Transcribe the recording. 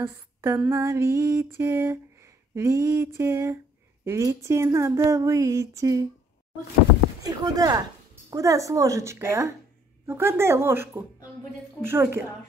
Остановите, Вите, Вите надо выйти. И куда? Куда с ложечкой, а? Ну-ка дай ложку. Он будет кушать Джокер.